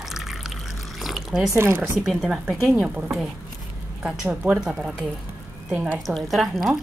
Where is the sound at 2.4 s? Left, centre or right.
Centre.